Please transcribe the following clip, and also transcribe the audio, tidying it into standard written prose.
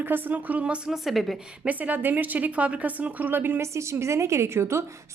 Fabrikasının kurulmasının sebebi. Mesela demir çelik fabrikasının kurulabilmesi için bize ne gerekiyordu?